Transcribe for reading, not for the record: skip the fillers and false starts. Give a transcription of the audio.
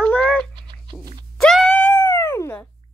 Dang!